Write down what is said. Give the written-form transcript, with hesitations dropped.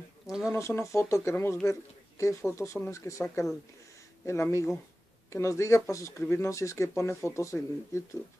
Mándanos una foto, queremos ver qué fotos son las que saca el amigo. Que nos diga para suscribirnos si es que pone fotos en YouTube.